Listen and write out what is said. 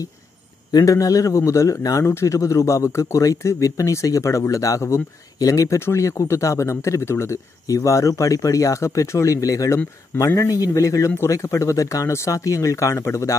இன்று நள்ளிரவு முதல் 420 ரூபாவுக்கு குறைத்து விற்பனை செய்யப்பட உள்ளதாகவும் இலங்கை பெட்ரோலிய கூட்டுத்தாபனம் தெரிவித்துள்ளது. இவ்வாறு படிப்படியாக பெட்ரோலின் விலைகளும் மண்ணெண்ணெயின் விலைகளும் குறைக்கப்படுவதற்கான சாத்தியங்கள் காணப்படுவதாக.